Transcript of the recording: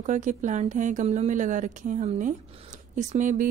के प्लांट हैं, गमलों में लगा रखे हैं हमने। इसमें भी।